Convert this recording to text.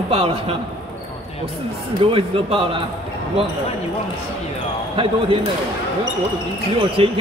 爆了，我四个位置都爆了，我忘了。那你忘记了哦？太多天了，我其实我前一天。